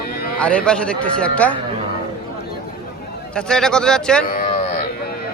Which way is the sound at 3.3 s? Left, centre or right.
Centre.